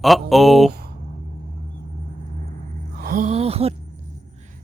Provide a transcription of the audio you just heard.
Uh-oh. ຮອດ.